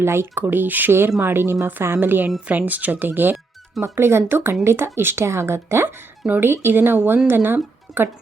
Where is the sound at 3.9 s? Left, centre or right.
Right.